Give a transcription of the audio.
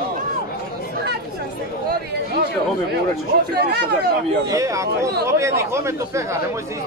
Ništa, Home morat ćeš opet sada navija. E, ako on pobjedi, kome to pega, nemoj se.